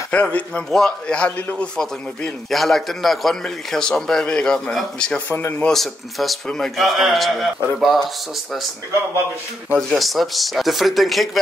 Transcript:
Hør, men bror, jeg har en lille udfordring med bilen. Jeg har lagt den der grønne mælkekasse om bagved, ikke? Men vi skal have fundet en måde at sætte den fast på, man ikke frem og tilbage. Og det er bare så stressende. Det gør man bare med cykel. Når de der strips. Det er fordi, den kan ikke være.